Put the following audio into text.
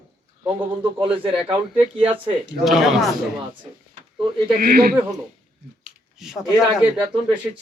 বঙ্গবন্ধু কলেজের অ্যাকাউন্টে কি আছে? জমা আছে। তো এটা কিভাবে হলো? এর আগে বেতন বেশি।